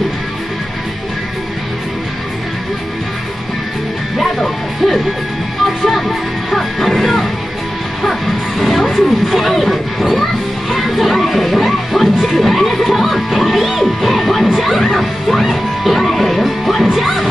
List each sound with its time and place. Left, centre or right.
4.2 s music: centre
8.0 s bow-wow: centre
10.7 s music: centre